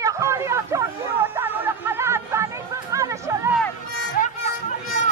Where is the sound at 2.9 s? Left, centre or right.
Centre.